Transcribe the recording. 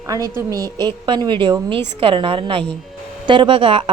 आणि तुम्ही एक पण व्हिडिओ मिस करणार नाही. तर बघा.